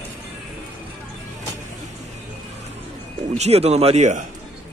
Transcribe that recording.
Bom dia, Dona Maria.